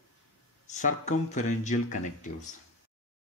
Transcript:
Circumferential connectives.